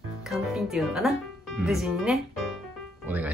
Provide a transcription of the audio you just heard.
完品っていうのかな、無事にね。お願い。